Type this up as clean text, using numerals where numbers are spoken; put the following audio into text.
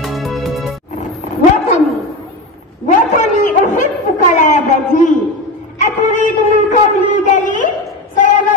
وطني وطني أحبك لا بديل، أتريد من قولي دليل؟ سيظل.